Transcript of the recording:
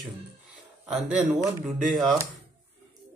And then what do they have?